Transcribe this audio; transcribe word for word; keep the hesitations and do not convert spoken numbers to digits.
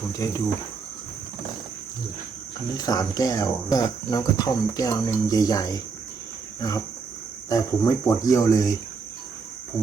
ผมจะให้ดู อันนี้สามแก้วก็น้ำกระท่อมแก้วหนึ่งใหญ่ ๆ นะครับ แต่ผมไม่ปวดเยี่ยวเลย